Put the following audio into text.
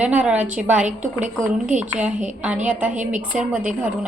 नारळाचे बारीक तुकडे करून घ्यायचे आहे आणि आता हे मिक्सरमध्ये घालून.